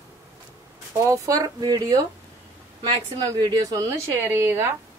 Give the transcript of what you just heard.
Offer video, maximum videos ഒന്ന് share ചെയ്യുക.